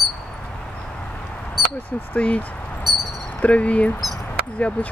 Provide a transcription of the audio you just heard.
Ось він стоїть в траві з яблучком.